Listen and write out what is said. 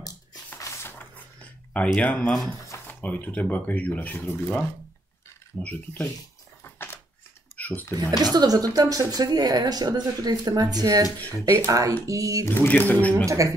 A ja mam. Oj, tutaj była jakaś dziura się zrobiła. Może tutaj? 6 maja. A wiesz co, dobrze, to tam przewijaj, a ja się odezwę tutaj w temacie 23. AI i 27. Czekaj.